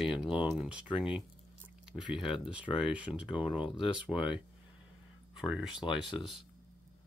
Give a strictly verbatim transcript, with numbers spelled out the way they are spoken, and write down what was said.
Being long and stringy. If you had the striations going all this way for your slices.